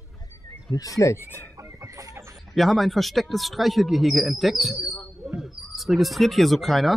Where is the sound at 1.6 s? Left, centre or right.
Right.